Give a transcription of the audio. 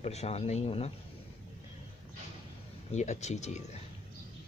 परेशान नहीं होना, ये अच्छी चीज़ है।